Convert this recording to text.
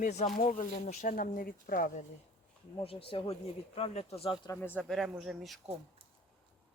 Ми замовили, але ще нам не відправили. Може, сьогодні відправлять, то завтра ми заберемо вже мішком.